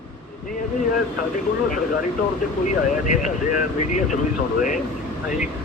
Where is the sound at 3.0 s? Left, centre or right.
Left.